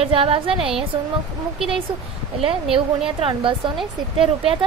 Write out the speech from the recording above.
જવાબ આવશે ને. અહીંયા શૂન્ય મૂકી દઈશું એટલે 90 ગુણ્યા 3, 270 રૂપિયા.